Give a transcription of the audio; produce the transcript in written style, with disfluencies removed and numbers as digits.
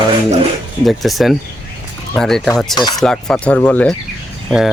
দেখতেছেন। আর এটা হচ্ছে স্লাগ পাথর বলে।